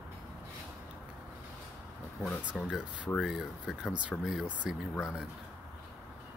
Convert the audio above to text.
The hornet's gonna get free. If it comes for me, you'll see me running.